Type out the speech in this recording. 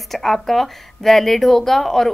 आपका वैलिड होगा और।